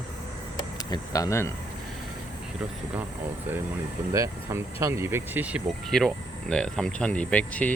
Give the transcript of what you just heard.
일단은 키로수가 세리머니 이쁜데 3275km. 네, 3270.